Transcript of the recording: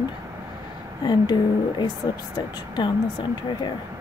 And do a slip stitch down the center here.